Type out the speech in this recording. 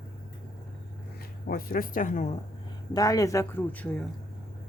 Ось, розтягнула. Далі закручую.